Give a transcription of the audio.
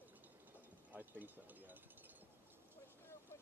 I think so, yeah. Push through, push.